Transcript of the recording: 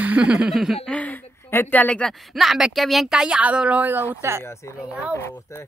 Este Alexander. No, ve que bien callado lo oiga usted. Sí, así lo oigo ustedes.